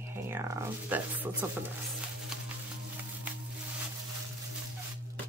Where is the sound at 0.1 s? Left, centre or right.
Centre.